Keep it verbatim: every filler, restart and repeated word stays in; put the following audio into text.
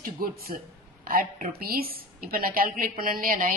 Goods at rupees, இப்போ நான் calculate பண்ணேன் இல்லையா?